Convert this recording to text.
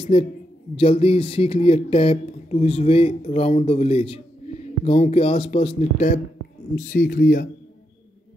इसने जल्दी ही सीख लिया tap to his way round the village. गांव के आसपास ने टैप सीख लिया।